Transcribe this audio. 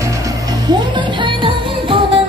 我们还能不能？